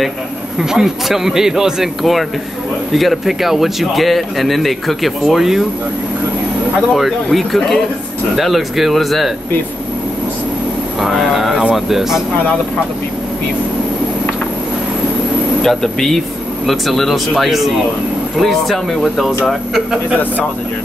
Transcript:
Tomatoes and corn. You got to pick out what you get and then they cook it for you. Or we cook it. That looks good. What is that? Beef. All right, I want this. Another part of beef. Got the beef. Looks a little spicy. Please tell me what those are. It's a sausage.